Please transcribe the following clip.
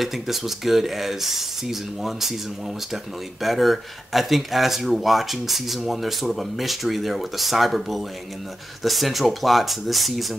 I think this was good as season one. Season one was definitely better. I think as you're watching season one, there's sort of a mystery there with the cyberbullying and the central plots of this season.